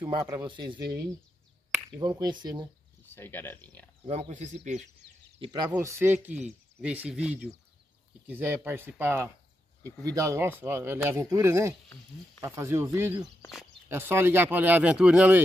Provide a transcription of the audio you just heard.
Filmar para vocês verem aí. E vamos conhecer, né? Isso aí, galerinha. Vamos conhecer esse peixe. E para você que vê esse vídeo e quiser participar e convidar nossa, Lé Aventura, né? Para fazer o vídeo, é só ligar para Lé Aventura, né, Luiz?